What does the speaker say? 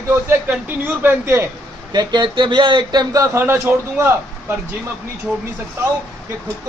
होते हैं, कंटिन्यू पहनते हैं। क्या कहते हैं भैया एक टाइम का खाना छोड़ दूंगा पर जिम अपनी छोड़ नहीं सकता हूँ कि खुद को।